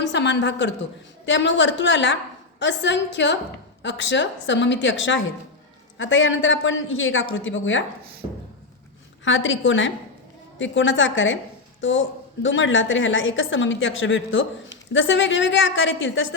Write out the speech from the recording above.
समान भाग करतो, त्यामुळे वर्तुळाला असंख्य अक्ष, सममिती अक्ष आहेत. आता यानंतर आपण ही एक आकृती बघूया. हा त्रिकोण आहे, त्रिकोणाचा आकार आहे, तो दुमडला तर ह्याला एकच सममिती अक्ष भेटतो. जसं वेगळे वेगळे आकार येतील तसं.